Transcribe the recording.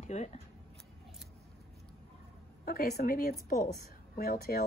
To it. Okay, so maybe it's both. Whaletail